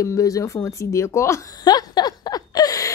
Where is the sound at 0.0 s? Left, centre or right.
Left.